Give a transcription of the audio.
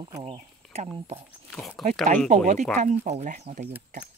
個根部，佢底部嗰啲根部咧，我哋要夾。